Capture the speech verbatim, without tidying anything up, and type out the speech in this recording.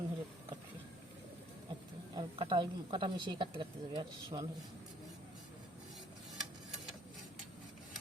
ধরে কাটবি আর কাটা কাটা মিশিয়ে কাটতে কাটতে যাবে আর সমান ধরে।